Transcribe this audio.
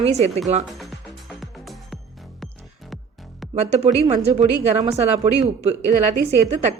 சேர்த்துக்கலாம். வத்தப்பொடி, மஞ்சள் பொடி, கரம் மசாலா பொடி, உப்பு இது எல்லாத்தையும் சேர்த்து.